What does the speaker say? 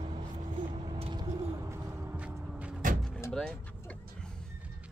بریم.